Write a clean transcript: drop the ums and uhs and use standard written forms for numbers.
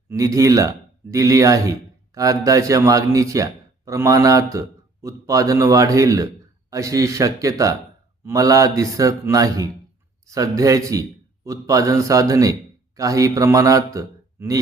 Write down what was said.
निधीला दिली आहे. कागदाच्या मागणीच्या प्रमाणात उत्पादन वाढेल अशी शक्यता मला दिसत नाही. सध्याची उत्पादन साधने काही प्रमाणात.